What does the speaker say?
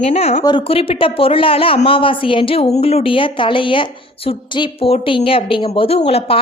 ஒரு குறிப்பிட்ட பொருளால் அமாவாசை என்று உங்களுடைய தலையை சுற்றி போட்டீங்க அப்படிங்கும்போது உங்களை